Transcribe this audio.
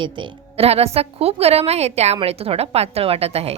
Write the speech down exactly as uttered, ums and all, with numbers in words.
येते. तर हा रस्सा खूप गरम आहे, त्यामुळे तो थोडा पातळ वाटत आहे.